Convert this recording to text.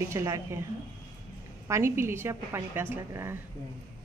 चला गया। पानी पी लीजिए, आपको पानी प्यास लग रहा है।